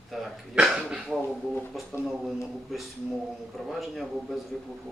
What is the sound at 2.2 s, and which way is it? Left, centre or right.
Speech, centre.